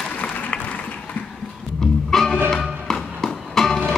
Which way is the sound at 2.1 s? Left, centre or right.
Centre.